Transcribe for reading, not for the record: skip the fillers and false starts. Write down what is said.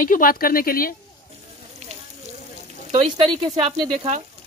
Thank you बात करने के लिए। तो इस तरीके से आपने देखा।